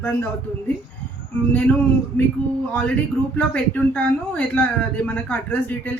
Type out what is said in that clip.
ఇబ్బంది అవుతుంది. నేను మీకు ఆల్రెడీ గ్రూప్లో పెట్టుంటాను. ఎట్లా అది మనకు అడ్రస్ డీటెయిల్స్.